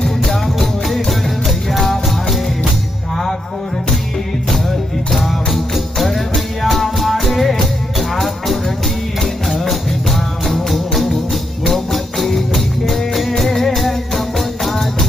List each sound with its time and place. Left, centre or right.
0.0 s music: centre
5.1 s music: centre
10.4 s music: centre